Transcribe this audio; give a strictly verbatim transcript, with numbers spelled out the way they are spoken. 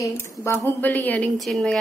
Baahubali earring chain मंगा।